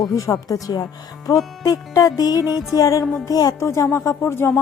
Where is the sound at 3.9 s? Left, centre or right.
Left.